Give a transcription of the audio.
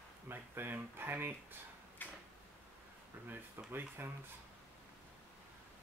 Make them panicked. Remove the weakened.